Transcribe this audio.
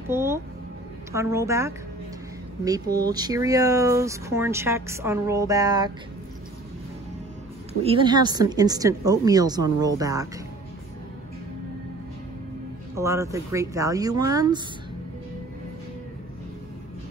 On rollback. Maple Cheerios, corn Chex on rollback. We even have some instant oatmeals on rollback. A lot of the great value ones.